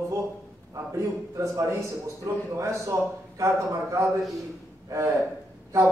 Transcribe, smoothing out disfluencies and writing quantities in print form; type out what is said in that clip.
Inovou, abriu transparência, mostrou que não é só carta marcada e acabou.